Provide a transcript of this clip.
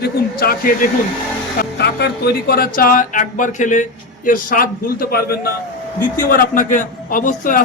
দেখুন, চা খেয়ে দেখুন, কাকার তৈরি করা চা একবার খেলে এর স্বাদ ভুলতে পারবেন না, দ্বিতীয়বার আপনাকে অবশ্যই।